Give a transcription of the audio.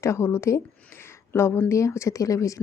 হলুদে লবণ দিয়ে হচ্ছে তেলে ভেজে।